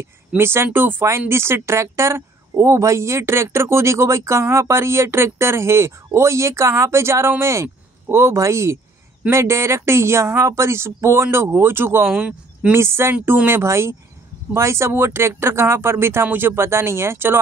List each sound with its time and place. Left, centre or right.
0.4 s speech: right
12.1 s a man's voice: centre
12.7 s speech: right